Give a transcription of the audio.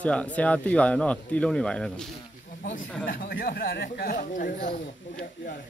ဆရာသိပါတယ်နော်၊ တီးလုံးနေပါတယ်နော်။ ဟုတ်ကဲ့ ရတယ်။